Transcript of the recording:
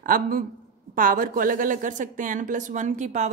अब पावर को अलग अलग कर सकते हैं, n plus 1 की पावर।